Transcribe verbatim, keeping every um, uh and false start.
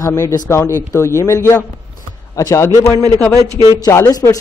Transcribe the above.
हमें डिस्काउंट एक तो ये मिल गया। अच्छा, अगले पॉइंट में लिखा हुआ है कि चालीस परसेंट।